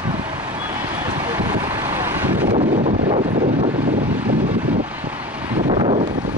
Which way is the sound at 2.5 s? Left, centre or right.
Right.